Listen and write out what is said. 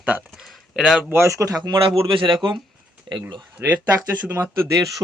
তাঁত, এটা বয়স্ক ঠাকুমারা পরবে সেরকম। এগুলো রেট থাকছে শুধুমাত্র 150।